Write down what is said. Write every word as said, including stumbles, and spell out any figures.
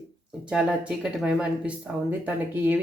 చాలా చీకటిమయం అనిపిస్తూ ఉంది. తనకి ఏ.